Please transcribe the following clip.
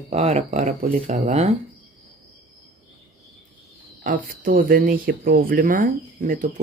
Πάρα πάρα πολύ καλά. Αυτό δεν είχε πρόβλημα με το που.